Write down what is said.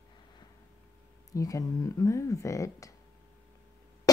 You can move it.